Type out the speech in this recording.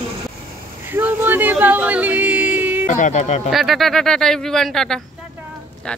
Shubho Deepavali. Tata tata tata tata tata everyone, tata.